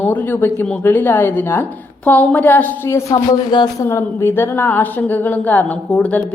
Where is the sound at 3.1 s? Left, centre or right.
Left.